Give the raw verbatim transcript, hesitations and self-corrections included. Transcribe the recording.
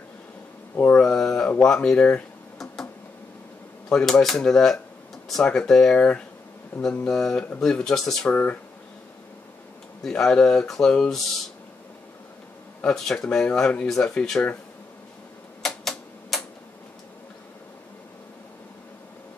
Or a, a watt meter. Plug a device into that socket there, and then uh, I believe adjust this for the I D A close. I have to check the manual. I haven't used that feature.